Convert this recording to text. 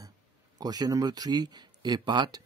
Question number 3, A part.